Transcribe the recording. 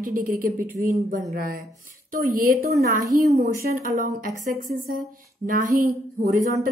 Degree के between बन रहा है। तो ये तो ना ही motion along x axis है, ना ही हॉरिजॉन्टल।